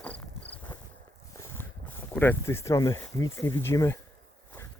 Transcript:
Akurat z tej strony nic nie widzimy.